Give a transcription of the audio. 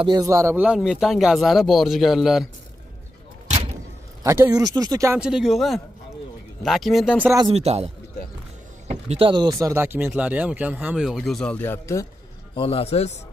ABSlari bilan metan gazlari bor, jigarlar. Aka, yurish turishda kamchilik yo'q a? Dokument ham сразу bitadi. Bitadi. Bitadi, do'stlar, dokumentlari ham ukam hamma yo'g'i go'zal deyapti. Olasiz.